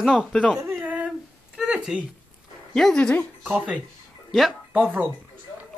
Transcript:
No, they don't. Do they tea? Yeah, they do. Coffee. Yep. Bovril.